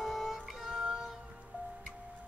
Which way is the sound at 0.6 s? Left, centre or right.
Centre.